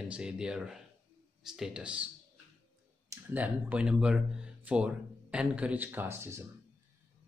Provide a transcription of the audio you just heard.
Say their status. Then point number 4, encourage casteism.